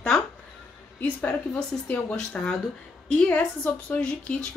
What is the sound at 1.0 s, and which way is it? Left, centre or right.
A woman's voice, centre.